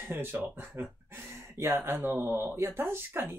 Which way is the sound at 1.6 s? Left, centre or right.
Right.